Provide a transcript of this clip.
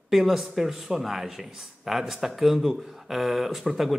Pelas personagens, tá? Destacando os protagonistas.